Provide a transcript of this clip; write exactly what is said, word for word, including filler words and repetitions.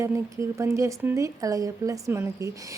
పనిచేస్తుంది. అలాగే ప్లస్ మనకి.